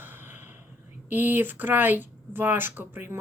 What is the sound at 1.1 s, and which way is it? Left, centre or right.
Speech, right.